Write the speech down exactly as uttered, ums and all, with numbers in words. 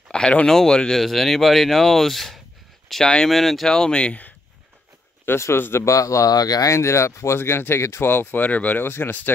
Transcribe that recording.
I don't know what it is. Anybody knows, chime in and tell me. This was the butt log. I ended up, wasn't gonna take a twelve footer, but it was gonna stick.